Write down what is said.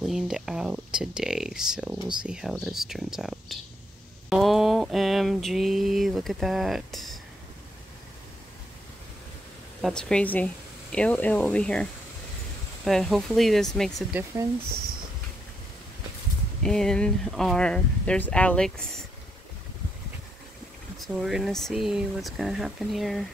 Cleaned out today, so we'll see how this turns out. OMG, look at that. That's crazy. Ew, ew over here. But hopefully this makes a difference in our, there's Alex. So we're gonna see what's gonna happen here.